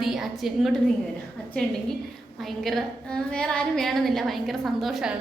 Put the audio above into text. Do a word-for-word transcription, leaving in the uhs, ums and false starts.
അച്ഛൻ ഇങ്ങോട്ട് നീങ്ങി വരാം. അച്ഛൻ ഉണ്ടെങ്കിൽ ഭയങ്കര, വേറെ ആരും വേണമെന്നില്ല, ഭയങ്കര സന്തോഷമാണ്.